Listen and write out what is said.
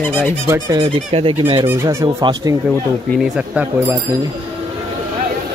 Guys, but दिक्कत है कि मैं रोज़ा से हूँ, फास्टिंग पे हूँ, तो पी नहीं सकता, कोई बात नहीं।